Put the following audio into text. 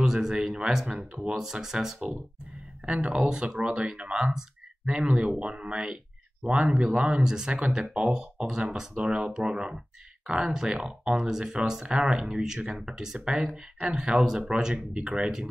That the investment was successful. And also Crodo in a month, namely on May 1, we launched the second epoch of the ambassadorial program. Currently only the first era in which you can participate and help the project be creating.